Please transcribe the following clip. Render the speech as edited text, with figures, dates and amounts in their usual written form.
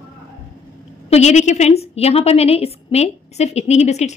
तो ये देखिए फ्रेंड्स, यहाँ पर मैंने इसमें सिर्फ इतनी ही बिस्किट्स।